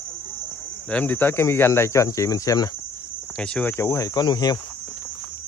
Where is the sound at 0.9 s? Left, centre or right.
Centre.